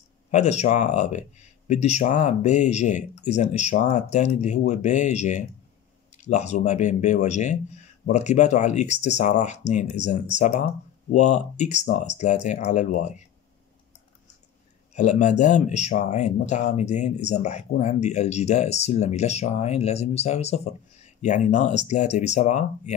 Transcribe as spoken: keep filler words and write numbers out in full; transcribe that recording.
هذا الشعاع A B. بدي شعاع B G، إذا الشعاع الثاني اللي هو B G، لاحظوا ما بين B و G، مركباته على ال X تسعة راح اثنين، إذا سبعة، و X ناقص ثلاثة على ال Y. هلا ما دام الشعاعين متعامدين، إذا راح يكون عندي الجداء السلمي للشعاعين لازم يساوي صفر، يعني ناقص ثلاثة بسبعة.